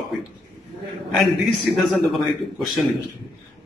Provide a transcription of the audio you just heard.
It. And DC doesn't have a right to question it.